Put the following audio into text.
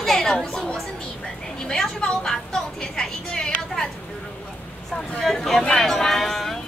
累的不是我，是你们哎，你们要去帮我把洞填起来，一个人要带上次就填满啦。